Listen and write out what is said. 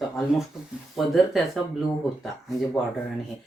Almost पदर त्याचा blue होता, म्हणजे बॉर्डर आणि हे.